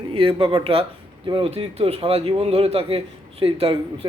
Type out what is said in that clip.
ব্যাপারটা যেমন অতিরিক্ত সারা জীবন ধরে তাকে সেই তার।